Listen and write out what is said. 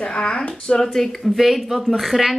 Aan. Zodat ik weet wat mijn grens